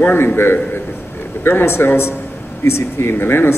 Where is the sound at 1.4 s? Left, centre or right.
Left.